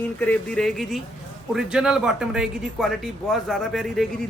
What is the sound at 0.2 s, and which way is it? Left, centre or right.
A man's voice, centre.